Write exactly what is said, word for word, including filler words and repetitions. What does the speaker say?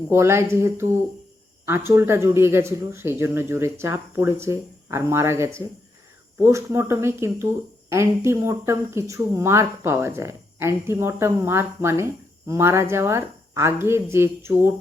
গলায় যেহেতু আঁচলটা জড়িয়ে গেছিলো, সেই জন্য জোরে চাপ পড়েছে আর মারা গেছে। পোস্টমর্টমে কিন্তু অ্যান্টিমর্টম কিছু মার্ক পাওয়া যায়। অ্যান্টিমর্টম মার্ক মানে মারা যাওয়ার আগে যে চোট।